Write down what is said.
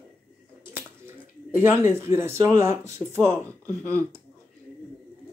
Les gens d'inspiration là, c'est fort.